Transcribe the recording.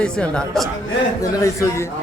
Face കണ്ട, ഇതിന്റെ face നോക്കി.